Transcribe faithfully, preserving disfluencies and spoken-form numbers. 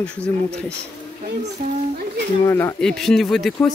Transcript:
Je vous ai montré. Voilà. Et puis niveau déco,